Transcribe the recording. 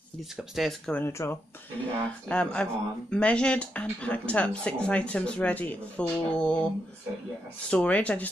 Needs to go upstairs, go in a drawer. And he asked if it was I've on. measured and packed up Luckily he was home, so 6 items ready he was able to check for and said yes. storage. I just